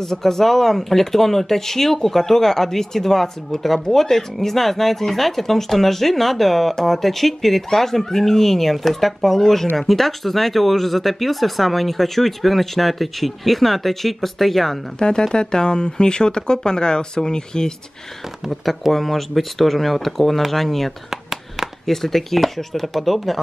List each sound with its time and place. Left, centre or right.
0.0 s speech: centre
15.0 s speech: centre
18.5 s speech: centre
21.1 s a sound: centre
21.8 s speech: centre